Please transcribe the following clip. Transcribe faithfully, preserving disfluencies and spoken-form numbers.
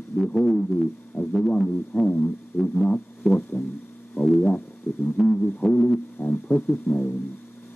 Behold thee as the one whose hand is not shortened. For we ask it in Jesus' holy and precious name.